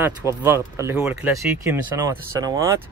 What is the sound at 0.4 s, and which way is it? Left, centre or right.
A man's voice, centre.